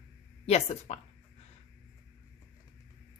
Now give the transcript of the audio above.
Yes, it's 1.